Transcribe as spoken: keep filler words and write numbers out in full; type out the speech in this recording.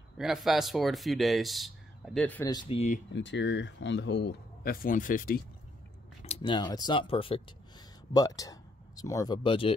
We're gonna fast forward a few days. I did finish the interior on the whole F one fifty. Now, it's not perfect, but it's more of a budget.